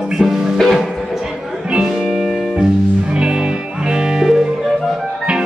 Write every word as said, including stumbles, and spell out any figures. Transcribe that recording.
(no speech)